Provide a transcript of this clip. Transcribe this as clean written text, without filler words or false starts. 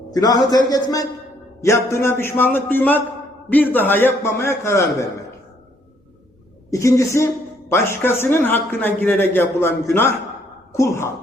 Günahı terk etmek, yaptığına pişmanlık duymak, bir daha yapmamaya karar vermek. İkincisi, başkasının hakkına girerek yapılan günah, kul hakkı.